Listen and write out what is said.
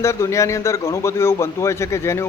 દુનિયાની અંદર ઘણું બધું એવું બનતું હોય છે કે જેની.